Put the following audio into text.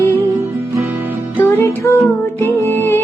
তোর ঠোঁটে।